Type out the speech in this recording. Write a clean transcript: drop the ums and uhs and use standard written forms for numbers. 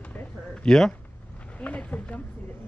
Fit her. Yeah? And it's a jumpsuit. It's